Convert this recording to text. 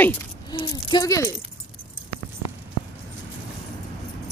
Go get it.